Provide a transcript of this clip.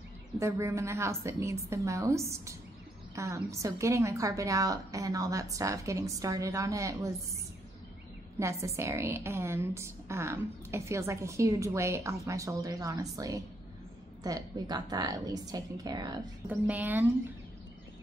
The room in the house that needs the most. So getting the carpet out and all that stuff, getting started on it was necessary, and it feels like a huge weight off my shoulders, honestly, that we got that at least taken care of. The man